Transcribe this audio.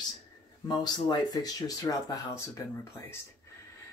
Most of the light fixtures throughout the house have been replaced.